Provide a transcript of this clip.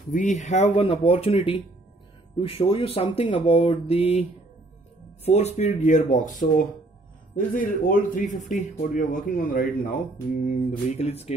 We have one opportunity to show you something about the 4-speed gearbox. So this is the old 350 what we are working on right now. The vehicle is